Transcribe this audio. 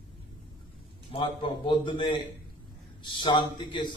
महात्मा बुद्ध ने शांति के।